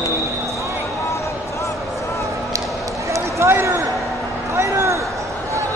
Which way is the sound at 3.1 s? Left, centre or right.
Right.